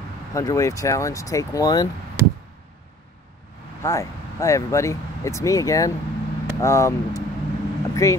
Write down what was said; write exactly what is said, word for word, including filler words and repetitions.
hundred Wave Challenge, take one. Hi, hi everybody. It's me again. Um, I'm creating.